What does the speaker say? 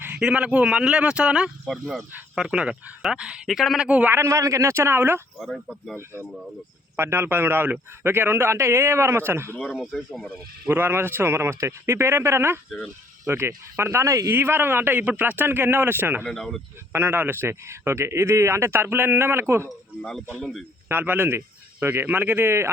ఇది మనకు మండలం ఏమొస్తుందన్నా? పర్కునార్. ఫరూఖ్నగర్. ఇక్కడ మనకు వారానికి వారానికి ఎన్ని వచ్చాయి ఆవులు? వారానికి 14, 13 ఆవులు వస్తాయి. 14, 13 ఆవులు. ఓకే, రెండు అంటే ఏ ఏ వారం వస్తాను? గురువారం వస్తాయి, సోమవారం వస్తాయి. గురువారం వస్తాయి, సోమవారం వస్తాయి. మీ పేరేం పేరన్నా? జగన్. ఓకే, మన దాని ఈ వారం అంటే ఇప్పుడు ప్రస్తుతానికి ఎన్ని ఆవులు వచ్చినాయి? 12 ఆవులు వచ్చాయి. 12 ఆవులు వచ్చినాయి. ఓకే, ఇది అంటే తరపులైనా మనకు? నాలుగు పళ్ళు ఉంది. నాలుగు పళ్ళు ఉంది. ఓకే, మనకి ఇది.